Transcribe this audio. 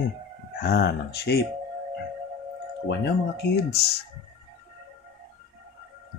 Yan ang shape. Kuha niyo mga kids.